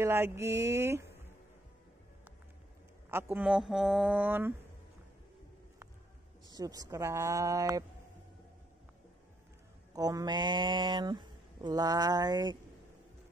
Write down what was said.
Lagi aku mohon subscribe, komen, like.